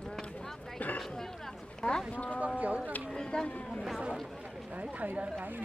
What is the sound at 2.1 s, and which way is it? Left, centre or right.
Speech, left.